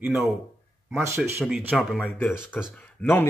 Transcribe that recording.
You know, my shit should be jumping like this. Because normally